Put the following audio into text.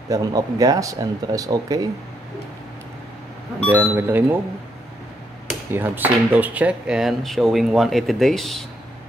Turn off gas and press OK. Then we'll remove. You have seen those check and showing 180 days.